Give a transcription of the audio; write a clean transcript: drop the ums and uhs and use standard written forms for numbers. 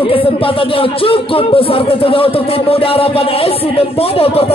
Kesempatan yang cukup besar tentunya untuk tim Muda Harapan SC membobol.